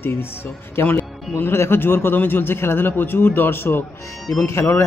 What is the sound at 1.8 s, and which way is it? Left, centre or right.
Speech, left.